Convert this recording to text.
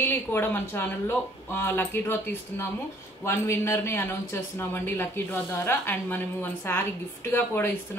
Daily కూడా మన ఛానల్లో లక్కీ డ్రా తీస్తున్నాము. వన్ విన్నర్ని అనౌన్స్ చేస్తున్నామండి లక్కీ డ్రా ద్వారా. అండ్ మనము వన్ శారీ గిఫ్ట్గా కూడా ఇస్తున్నాం.